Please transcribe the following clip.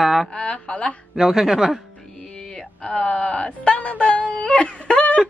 啊，好了，让我看看吧。一二，当当当。